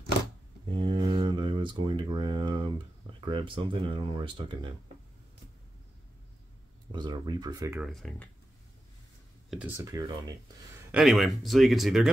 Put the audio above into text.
And I was going to grab, I grabbed something, I don't know where I stuck it now. Was it a Reaper figure, I think? It disappeared on me. Anyway, so you can see they're going